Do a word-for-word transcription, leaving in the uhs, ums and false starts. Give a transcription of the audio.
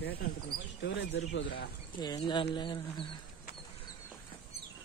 Storage సరిపోదురా. ఏం కాదులేరా.